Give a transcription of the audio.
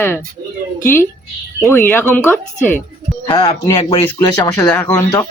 হ্যাঁ, কি ও এরকম করছে? হ্যাঁ, আপনি একবার স্কুলে এসে আমার সাথে দেখা করুন তো।